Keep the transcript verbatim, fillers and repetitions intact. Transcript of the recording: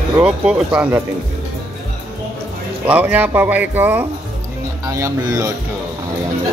Kerupuk standar ini. Lauknya apa, Pak Eko? Ini ayam lodo. Ayam.